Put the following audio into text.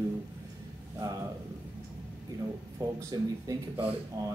you know, folks, and we think about it on.